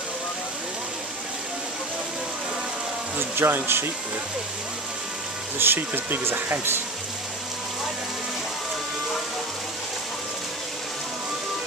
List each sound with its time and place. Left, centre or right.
3.2 s speech: right
5.6 s speech: right